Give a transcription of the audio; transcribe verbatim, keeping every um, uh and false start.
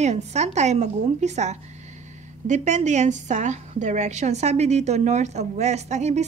Ngayon, saan tayo mag-uumpisa? Depende yan sa direction. Sabi dito, north of west. Ang ibig